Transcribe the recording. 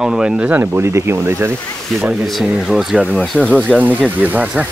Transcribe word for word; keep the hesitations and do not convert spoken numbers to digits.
आउनु भएन रहेछ अनि भोलिदेखि हुँदैछ अरे। अहिले चाहिँ रोज गार्डनमा छु। रोज गार्डन निकै भिडभाड छ।